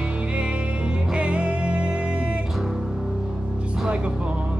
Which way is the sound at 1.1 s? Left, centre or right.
Right.